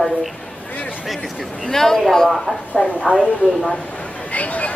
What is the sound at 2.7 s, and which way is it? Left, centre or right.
Speech, left.